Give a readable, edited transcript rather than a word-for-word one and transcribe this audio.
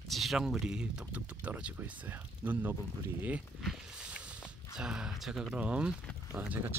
지락물이 뚝뚝뚝 떨어지고 있어요. 눈 녹은 물이. 자, 제가 그럼 제가.